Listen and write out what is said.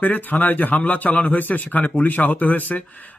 পেরে থানায় যে হামলা চালানো হয়েছে সেখানে পুলিশ আহত হয়েছে।